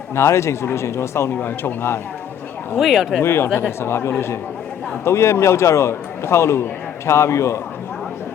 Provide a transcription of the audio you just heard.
နားတဲ့ချိန်ဆိုလို့ရှိရင်ကျွန်တော်စောင့်နေပါခြုံထားတယ် ငွေရောက်ထွက် ငွေရောက်ထွက်တယ်စကားပြောလို့ရှိရင်၃ရက်မြောက်ကြတော့တစ်ခေါက်လို့ဖျားပြီးတော့။